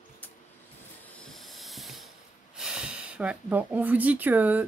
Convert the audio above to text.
Ouais, bon, on vous dit que